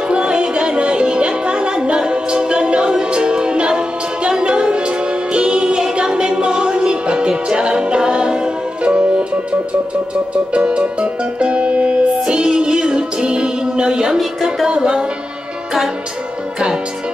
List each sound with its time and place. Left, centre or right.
0.1 s music: right
14.1 s music: centre
14.7 s music: right